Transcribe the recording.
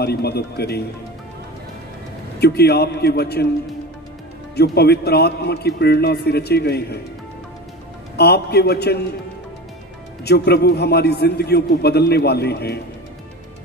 हमारी मदद करें, क्योंकि आपके वचन जो पवित्र आत्मा की प्रेरणा से रचे गए हैं, आपके वचन जो प्रभु हमारी जिंदगियों को बदलने वाले हैं।